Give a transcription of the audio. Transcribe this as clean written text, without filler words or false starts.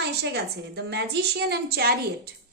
এসে গেছে, the magician and chariot.